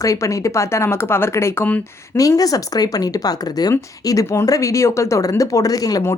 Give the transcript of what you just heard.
பண்ணிட்டு பார்த்தா நமக்கு பவர் கிடைக்கும். நீங்கள் சப்ஸ்கிரைப் பண்ணிட்டு பார்க்குறது இது போன்ற வீடியோக்கள் தொடர்ந்து போடுறதுக்கு எங்களை.